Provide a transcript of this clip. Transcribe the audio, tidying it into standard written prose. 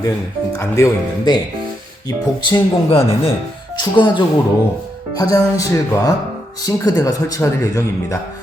안 되어 있는데 이 복층 공간에는 추가적으로 화장실과 싱크대가 설치가 될 예정입니다.